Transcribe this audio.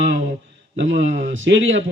ನಮ್ಮ ಸೇಡಿಯಾಪು.